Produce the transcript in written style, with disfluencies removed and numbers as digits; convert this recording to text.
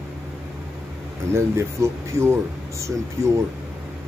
And then they float pure, swim pure.